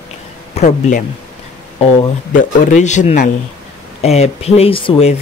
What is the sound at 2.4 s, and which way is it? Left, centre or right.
Speech, left.